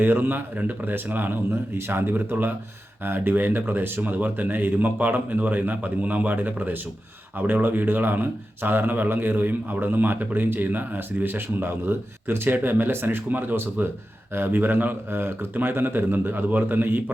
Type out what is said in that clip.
കയറുന്ന രണ്ട് പ്രദേശങ്ങളാണ്. ഒന്ന് ഈ ശാന്തിപുരത്തുള്ള ഡിവൈന്റെ പ്രദേശവും അതുപോലെ തന്നെ എരുമപ്പാടം എന്ന് പറയുന്ന 13-ാം വാർഡിലെ പ്രദേശവും. അവിടെയുള്ള വീടുകളാണ് സാധാരണ വെള്ളം കയറുകയും അവിടെ നിന്ന് മാറ്റപ്പെടുകയും ചെയ്യുന്ന സ്ഥിതിവിശേഷം ഉണ്ടാകുന്നത്. തീർച്ചയായിട്ടും MLA Saneesh Kumar Joseph വിവരങ്ങൾ കൃത്യമായി തന്നെ തരുന്നുണ്ട്. അതുപോലെ തന്നെ ഈ